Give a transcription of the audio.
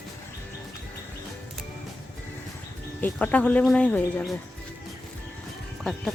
এই কটা হলে মনে হয় হয়ে যাবে। কয়েকটা।